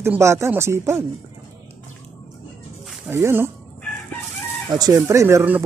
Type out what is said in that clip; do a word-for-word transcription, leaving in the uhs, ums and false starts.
Itong bata, masipag. Ayan, oh. At syempre, meron na.